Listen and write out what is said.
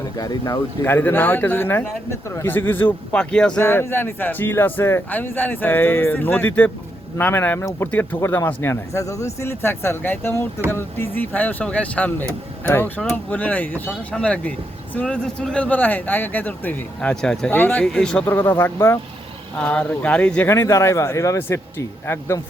গাড়ি না উঠে। গাড়িতে না হইতে যদি নেয়, কিছু কিছু পাখি আছে, আমি জানি স্যার। চিল আছে, আমি জানি স্যার। এই নদীতে নামে না, এমনি উপর থেকে ঠোকর দা মাছ নিয়ে নেয়। স্যার, যত চিলি থাক স্যার, গাড়িতে মুহূর্ত, কারণ টিজি ফাইভ সব গাড়ির সামনে। আমি সবসময় বলে রাখি যে সবসময় সামনে রাখবি, চুর চুর গেল পর আগে গাড়ি ধরতে হবে। আচ্ছা, এই সতর্কতা থাকবা। আর গাড়ি যেখানেই দাঁড়াইবা এভাবে সেফটি একদম।